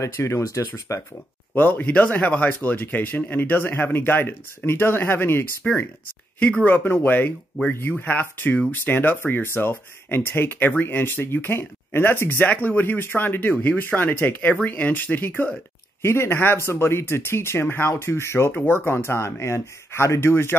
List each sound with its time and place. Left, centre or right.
0.0 s speech: left
1.5 s speech: left